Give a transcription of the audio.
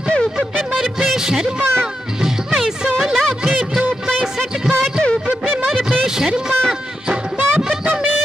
डूब के मर बेशर्मा, मैं 16 की तू 65 का, डूब के मर बेशर्मा। बाप तो।